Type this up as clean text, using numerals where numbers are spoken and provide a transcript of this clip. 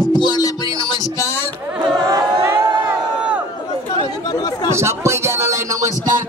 फुपूहरूलाई पनि नमस्कार, सबैजनालाई नमस्कार।